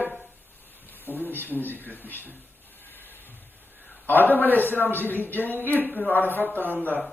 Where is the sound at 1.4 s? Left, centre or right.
Left.